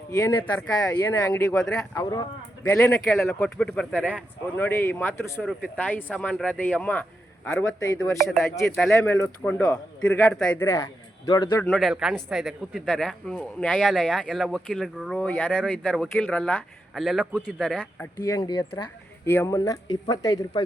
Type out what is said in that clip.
ಏನೇ ತರಕಾರಿ ಏನೇ ಅಂಗಡಿಗೆ ಹೋದರೆ ಅವರು ಬೆಲೆನೇ ಕೇಳಲ್ಲ, ಕೊಟ್ಬಿಟ್ಟು ಬರ್ತಾರೆ. ನೋಡಿ, ಈ ಮಾತೃಸ್ವರೂಪಿ ತಾಯಿ ಸಮಾನರಾದ ಈ ಅಮ್ಮ 65 ವರ್ಷದ ಅಜ್ಜಿ ತಲೆ ಮೇಲೆ ಹೊತ್ಕೊಂಡು ತಿರುಗಾಡ್ತಾ ಇದ್ದರೆ, ದೊಡ್ಡ ದೊಡ್ಡ ನೋಡಿ ಅಲ್ಲಿ ಕಾಣಿಸ್ತಾ ಇದೆ, ಕೂತಿದ್ದಾರೆ. ನ್ಯಾಯಾಲಯ ಎಲ್ಲ ವಕೀಲರು ಯಾರ್ಯಾರೋ ಇದ್ದಾರೆ, ವಕೀಲರಲ್ಲ, ಅಲ್ಲೆಲ್ಲ ಕೂತಿದ್ದಾರೆ. ಆ ಟೀ ಅಂಗಡಿ ಹತ್ರ ಈ ಅಮ್ಮನ್ನ 25 ರೂಪಾಯಿ.